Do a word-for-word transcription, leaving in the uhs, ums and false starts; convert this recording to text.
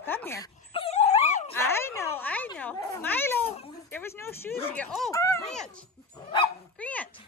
Come here. I know, I know. Milo, there was no shoes to get. Oh, Grant. Grant.